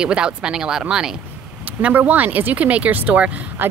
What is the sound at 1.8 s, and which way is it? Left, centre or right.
Speech, right.